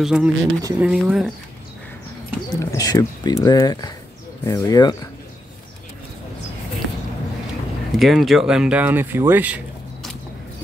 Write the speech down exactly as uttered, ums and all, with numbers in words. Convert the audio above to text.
On the engine anywhere? That should be there. There we go. Again, jot them down if you wish.